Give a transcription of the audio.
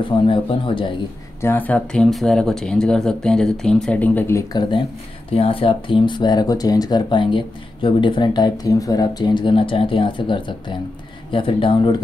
Phone में open हो जाएगी, जहाँ से आप थीम्स वगैरह को चेंज कर सकते हैं। जैसे थीम सेटिंग पे क्लिक करते हैं तो यहाँ से आप थीम्स वगैरह को चेंज कर पाएंगे। जो भी different type themes वगैरह आप चेंज करना चाहें तो यहाँ से कर सकते हैं, या फिर डाउनलोड।